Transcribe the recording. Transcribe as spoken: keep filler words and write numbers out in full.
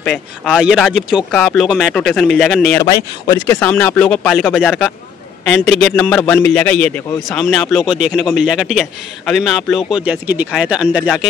पे। आ, ये राजीव चौक का आप लोगों को मेट्रो स्टेशन मिल जाएगा नियर बाई, और इसके सामने आप लोगों को पालिका बाजार का entry gate number one मिल जाएगा। ये देखो सामने आप लोगों को देखने को मिल जाएगा, ठीक है। अभी मैं आप लोगों को जैसे कि दिखाया था अंदर जाके।